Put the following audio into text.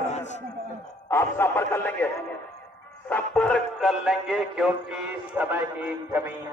आप संपर्क कर लेंगे, संपर्क कर लेंगे क्योंकि समय की कमी।